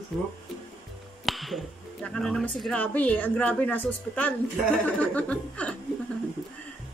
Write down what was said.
Kaya ka na naman si Grabe eh. Ang Grabe nasa ospital.